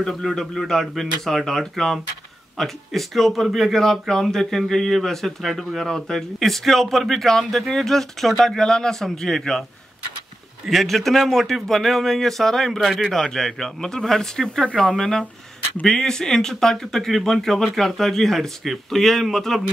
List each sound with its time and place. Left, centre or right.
0.3 s speech: centre
10.7 s speech: centre